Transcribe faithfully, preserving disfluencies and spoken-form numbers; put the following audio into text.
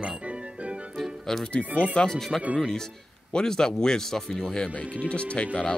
Out. I've received four thousand schmackaroonies. What is that weird stuff in your hair, mate? Can you just take that out?